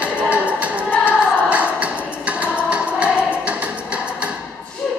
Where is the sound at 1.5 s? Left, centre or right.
Right.